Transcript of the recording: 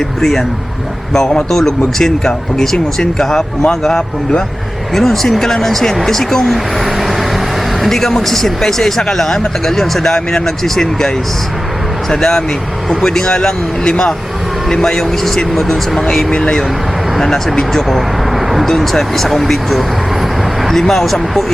Libre yan. Di ba? Bago ka matulog, mag-send ka. Pagising mo, send ka, umaga, hapon, di ba? Ganun, send ka lang ng send. Kasi kung hindi ka magsisend, pa isa-isa ka lang, ay matagal yun. Sa dami na nagsisend, guys. Sa dami. Kung pwede nga lang, lima. Lima yung isisend mo dun sa mga email na yon na nasa video ko. Dun sa isa kong video. 5 o 10.